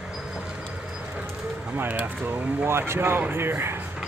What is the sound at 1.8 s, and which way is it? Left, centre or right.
Speech, right.